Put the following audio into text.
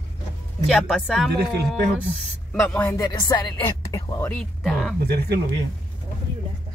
Ya pasamos. El espejo, pues. Vamos a enderezar el espejo ahorita. No, enderezquelo bien. Horrible.